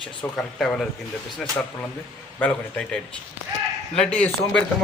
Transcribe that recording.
So கரெக்டாக வேலை இருக்குது. இந்த பிஸ்னஸ் ஸ்டார்ட் பண்ண வந்து வேலை கொஞ்சம் டைட் ஆகிடுச்சு. இல்லாட்டி சோம்பேறித்தனமாக.